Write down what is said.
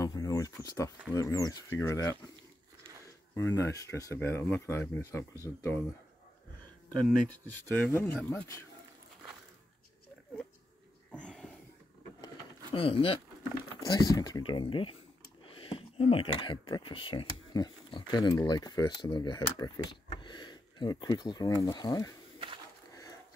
We always put stuff, we always figure it out. We're in no stress about it. I'm not going to open this up because I don't need to disturb them that much. Other than that, they seem to be doing good. I might go have breakfast soon. I'll go in the lake first and then I'll go have breakfast. Have a quick look around the hive.